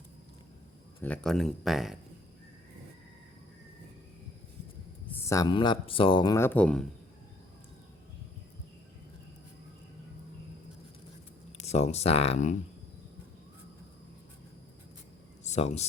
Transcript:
และก็ 18สำหรับ 2 นะครับผม 23 2